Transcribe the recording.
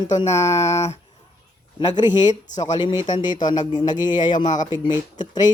To na nag-reheat. So kalimitan dito, nag-iiyaw mga kapigmate.